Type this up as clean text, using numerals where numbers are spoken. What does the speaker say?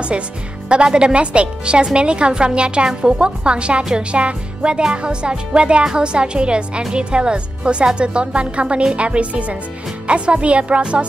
About the domestic, sales mainly come from Nha Trang, Phú Quốc, Hoàng Sa, Trường Sa, where there are wholesale traders and retailers who sell to Tôn Văn Company every season. As for the abroad sources,